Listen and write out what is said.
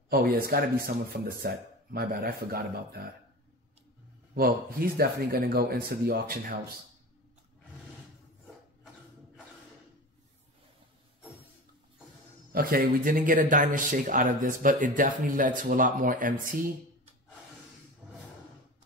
Oh yeah, it's got to be someone from the set. My bad, I forgot about that. Well, he's definitely going to go into the auction house. Okay, we didn't get a diamond shake out of this, but it definitely led to a lot more MT.